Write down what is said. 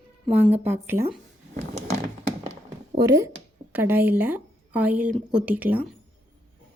வாங்க பார்க்கலாம். ஒரு கடாயில் ஆயில் ஊற்றிக்கலாம்.